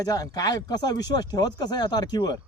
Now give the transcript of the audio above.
काय कसा विश्वास ठेवत कसा या तारखेवर?